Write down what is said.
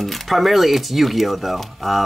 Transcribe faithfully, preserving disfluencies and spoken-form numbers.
Primarily it's Yu-Gi-Oh though. Um,